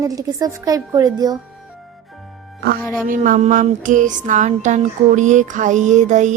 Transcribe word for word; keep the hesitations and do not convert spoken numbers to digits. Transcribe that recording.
চ্যানেলটিকে সাবস্ক্রাইব করে দিও। আর আমি মাম্মামকে স্নান টান করিয়ে খাইয়ে দাইয়ে।